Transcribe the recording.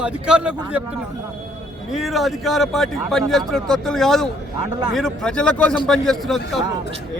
అధికారులకు కూడా చెప్తున్నాను, మీరు అధికార పార్టీకి పనిచేస్తున్న తొత్తులు కాదు, మీరు ప్రజల కోసం పనిచేస్తున్న అధికారులు.